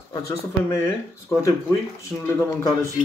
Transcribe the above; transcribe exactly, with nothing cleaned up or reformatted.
Această femeie scoate pui și nu le dă mâncare și